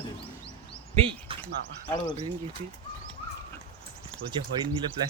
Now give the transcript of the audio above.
হরিণ গেছি, বলছে হরিণ নিলে প্ল্যান।